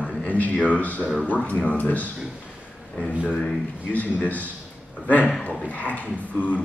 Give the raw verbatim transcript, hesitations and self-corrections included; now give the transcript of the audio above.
And N G Os that are working on this and uh, using this event called the Hacking Food.